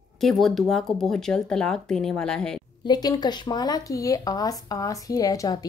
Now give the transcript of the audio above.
कि वो दुआ को बहुत जल्द तलाक देने वाला है, लेकिन कशमाला की ये आस आस ही रह जाती।